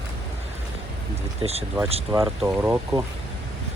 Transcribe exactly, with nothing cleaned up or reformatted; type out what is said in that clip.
дві тисячі двадцять четвертого року.